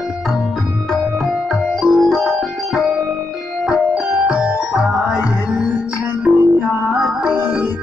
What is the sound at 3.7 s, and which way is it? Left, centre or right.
Music, centre.